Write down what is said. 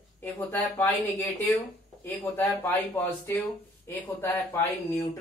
एक होता है पाई निगेटिव, एक होता है पाई पॉजिटिव, एक होता है पाई न्यूट्रल।